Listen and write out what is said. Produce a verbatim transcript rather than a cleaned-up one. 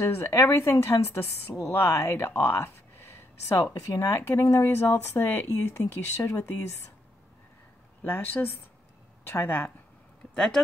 Everything tends to slide off. So if you're not getting the results that you think you should with these lashes, try that. That does.